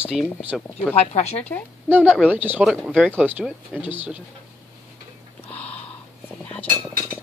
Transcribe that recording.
Steam. So do you apply pressure to it? No, not really. Just hold it very close to it and just sort of. It's like magic.